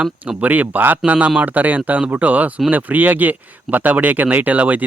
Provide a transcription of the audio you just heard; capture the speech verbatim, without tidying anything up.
ಬರೀ ಬಾತ್ನ ಮಾಡ್ತಾರೆ ಅಂತ ಅಂದ್ಬಿಟ್ಟು ಸುಮ್ಮನೆ ಫ್ರೀಯಾಗಿ ಭತ್ತ ಬಡಿಯೋಕ್ಕೆ ನೈಟೆಲ್ಲ ಹೋಯ್ತಿದ್ದೆ.